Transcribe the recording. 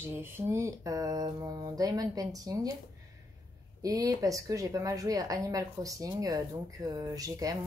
J'ai fini mon diamond painting et parce que j'ai pas mal joué à Animal Crossing, donc j'ai quand même